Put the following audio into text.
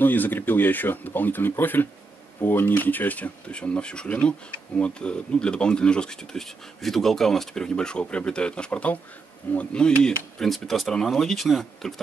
Ну и закрепил я еще дополнительный профиль по нижней части, то есть он на всю ширину, вот, ну, для дополнительной жесткости. То есть вид уголка у нас теперь небольшого приобретает наш портал. Вот. Ну и, в принципе, та сторона аналогичная, только